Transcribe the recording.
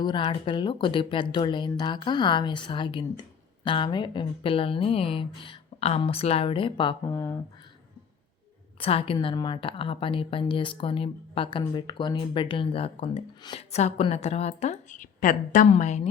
ఆడపిల్లలు కొద్దిగా పెద్దోళ్ళు అయిన దాకా ఆమె సాగింది. ఆమె పిల్లల్ని ఆ ముసలావిడే పాపం సాకిందనమాట. ఆ పని ఈ పని చేసుకొని పక్కన పెట్టుకొని బిడ్డలను సాక్కుంది. సాక్కున్న తర్వాత పెద్ద అమ్మాయిని.